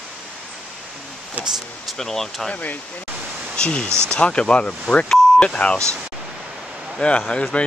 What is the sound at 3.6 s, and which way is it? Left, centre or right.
Speech, centre.